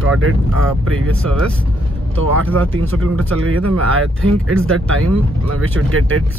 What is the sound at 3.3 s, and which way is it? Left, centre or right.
Speech, right.